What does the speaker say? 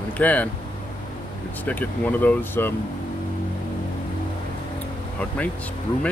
In a can. You could stick it in one of those Hugmates,